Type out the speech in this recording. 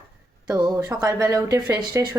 তো সকালবেলা উঠে ফ্রেশ ট্রেশ।